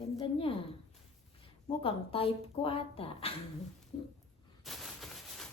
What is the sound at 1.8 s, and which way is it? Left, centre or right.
Speech, left.